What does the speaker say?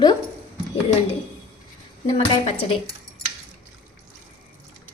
ఇప్పుడు ఇదిగోండి నిమ్మకాయ పచ్చడి.